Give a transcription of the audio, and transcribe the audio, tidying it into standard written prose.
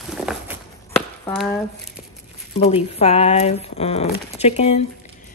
Five, I believe five chicken.